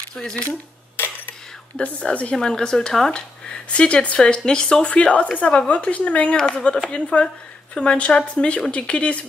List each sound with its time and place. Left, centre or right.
0.1 s speech: centre
0.5 s a sound: left
1.8 s speech: left
2.3 s speech: centre
4.8 s speech: left